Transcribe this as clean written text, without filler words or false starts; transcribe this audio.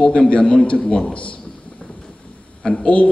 Them the anointed ones. And over